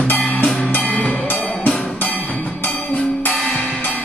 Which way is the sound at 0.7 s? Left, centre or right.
Left.